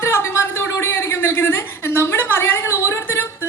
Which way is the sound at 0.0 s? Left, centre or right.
Left.